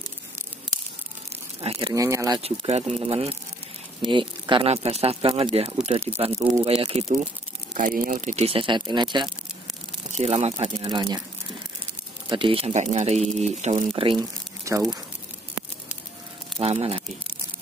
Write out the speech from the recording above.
Akhirnya nyala juga teman-teman. Ini karena basah banget ya, udah dibantu kayak gitu, kayunya udah disesetin aja, masih lama banget nyalanya. Tadi sampai nyari daun kering jauh, lama lagi.